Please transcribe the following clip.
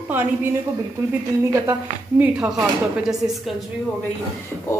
पानी पीने को बिल्कुल भी दिल नहीं करता, मीठा ख़ास तौर पे, जैसे स्कंजवी हो गई।